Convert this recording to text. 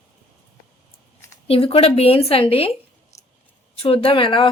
ఇవి కూడా బీన్స్ అండి. చూద్దాం ఎలా.